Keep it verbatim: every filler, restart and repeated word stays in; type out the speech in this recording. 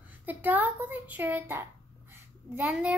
The dog wasn't sure that then there.